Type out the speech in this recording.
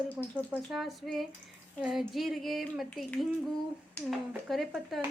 ಅದಕ್ಕೊಂದು ಸ್ವಲ್ಪ ಸಾಸಿವೆ, ಜೀರಿಗೆ ಮತ್ತು ಇಂಗು, ಕರಿಪತ್ತ.